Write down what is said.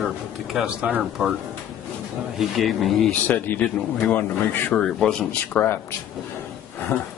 But the cast iron part he gave me, he said he wanted to make sure it wasn't scrapped.